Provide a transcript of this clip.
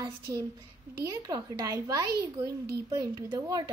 Asked him, "Dear crocodile, why are you going deeper into the water?"